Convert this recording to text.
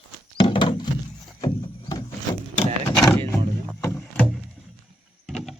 Direct change ಮಾಡೋದು.